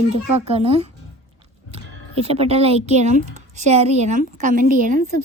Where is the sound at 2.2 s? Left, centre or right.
Centre.